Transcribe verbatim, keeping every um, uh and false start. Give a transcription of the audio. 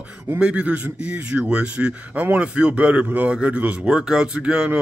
Well, maybe there's an easier way. See, I want to feel better, but oh, I gotta do those workouts again.